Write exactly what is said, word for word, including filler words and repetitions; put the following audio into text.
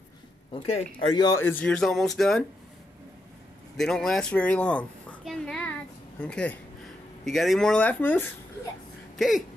Okay, are you all, is yours almost done? They don't last very long. Good night. Okay. You got any more left, Moose? Yes. Okay.